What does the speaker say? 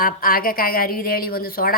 ಹಾಗಲಕಾಯಿ ಅರಿವಿದೆ ಹೇಳಿ ಒಂದು ಸೋಡಾ.